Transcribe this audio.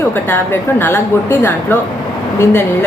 ఒక టాబ్లెట్ నలగొట్టి దాంట్లో బిందె నీళ్ళ.